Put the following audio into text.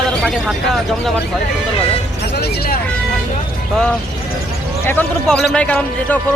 পাখির হাটটা জমজমাট হয় সুন্দরভাবে। তো এখন কোনো প্রবলেম নাই, কারণ যেহেতু।